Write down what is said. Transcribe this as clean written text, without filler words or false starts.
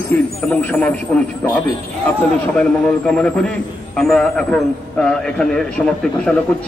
এবং সমাবেশ অনুষ্ঠিত হবে। আপনাদের সবাই মঙ্গল কামনা করি। আমরা এখন এখানে সমাপ্তি ঘোষণা করছি।